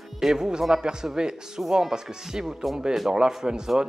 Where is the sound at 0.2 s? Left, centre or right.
Centre.